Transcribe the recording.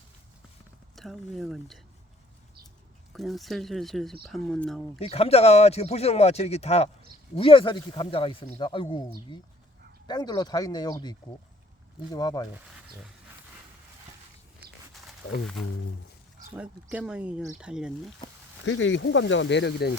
다 위에가 이제 그냥 슬슬슬슬 판못 나오고. 이 감자가 지금 보시는 바와 같이 이렇게 다 위에서 이렇게 감자가 있습니다. 아이고, 이 뺑들로 다 있네. 여기도 있고. 이리 좀 와봐요. 예. 아이고. 아이고, 꽤 많이 달렸네. 그러니까 이 홍감자가 매력이라니까.